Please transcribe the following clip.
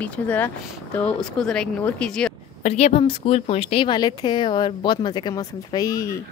बीच में ज़रा, तो उसको ज़रा इग्नोर कीजिए। और ये अब हम स्कूल पहुंचने ही वाले थे और बहुत मज़े का मौसम था भाई।